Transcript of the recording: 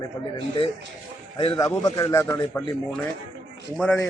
பள்ளி 2, ஹஜ்ரத் அபூபக்கர் இல்லாத்தனுடைய பள்ளி 3, உமர் அலி.